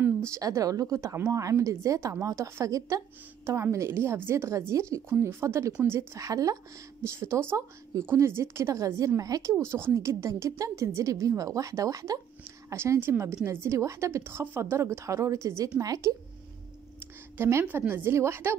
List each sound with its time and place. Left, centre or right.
0.3 s a woman's voice: right
7.2 s a woman's voice: right
9.6 s a woman's voice: right
17.4 s a woman's voice: right